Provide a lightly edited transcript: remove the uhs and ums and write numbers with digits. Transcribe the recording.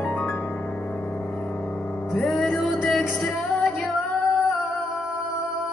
Pero te extraño.